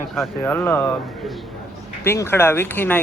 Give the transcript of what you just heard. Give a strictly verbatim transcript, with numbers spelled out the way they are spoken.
ખાશે અલગ. પીંખડા વીખી નાખ.